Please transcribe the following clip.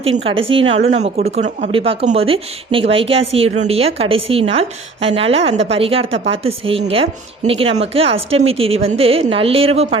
கடைசி நாளும் நம்ம கொடுக்கணும். அப்படி பார்க்கும்போது இன்றைக்கி வைகாசியினுடைய கடைசி நாள். அதனால் அந்த பரிகாரத்தை பார்த்து செய்யுங்க. இன்றைக்கி நமக்கு அஷ்டமி திதி வந்து நள்ளிரவு.